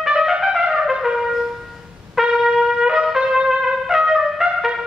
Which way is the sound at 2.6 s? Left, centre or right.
Centre.